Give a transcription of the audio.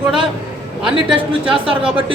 కూడా అన్ని టెస్టులు చేస్తారు కాబట్టి.